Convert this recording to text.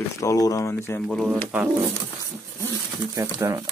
Yurishda olaveraman desa ham bo'laveradi, farqi yo'q. Shu kaptar.